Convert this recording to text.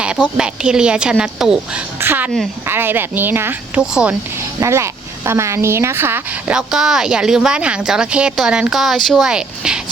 พวกแบคทีเรียชนะตุคันอะไรแบบนี้นะ ทุกคนนั่นแหละประมาณนี้นะคะ แล้วก็อย่าลืมว่านหางจระเข้ตัวนั้นก็ช่วย